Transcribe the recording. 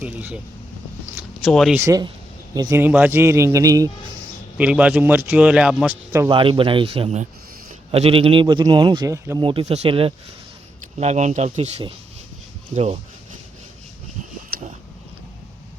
પેલી છે ચોરી છે, મેથીની ભાજી, રીંગણી, પેલી બાજુ મરચીઓ. એટલે આ મસ્ત વાડી બનાવી છે અમને. હજુ રીંગણી બધું નાનું છે, એટલે મોટી થશે એટલે લાગવાનું ચાલુ થશે. જુઓ.